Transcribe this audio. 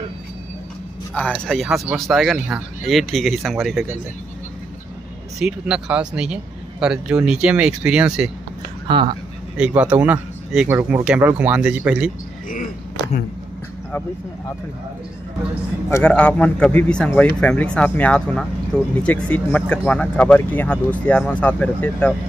अच्छा, यहाँ से मस्त आएगा नहीं? हाँ, ये ठीक है ही संगवारी हो कर ले। सीट उतना खास नहीं है, पर जो नीचे में एक्सपीरियंस है। हाँ, एक बात कहूँ ना, एक मिनट, मोर कैमरा घुमान दे जी पहली। अब इसमें आत हो नहीं। अगर आप मन कभी भी संगवारी फैमिली के साथ में आत हो ना, तो नीचे की सीट मत कटवाना, काबर कि यहाँ दोस्त यार मन साथ में रहते, तब।